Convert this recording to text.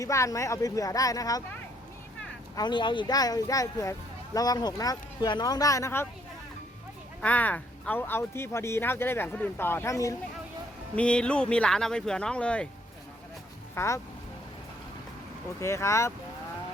ที่บ้านไหมเอาไปเผื่อได้นะครับ เอานี่เอาอีกได้เอาอีกได้เผื่อระวังหกนะครับเผื่อน้องได้นะครับ เอาที่พอดีนะครับจะได้แบ่งคนอื่นต่อ ถ้า มีลูกมีหลานเอาไปเผื่อน้องเลย ครับ โอเคครับ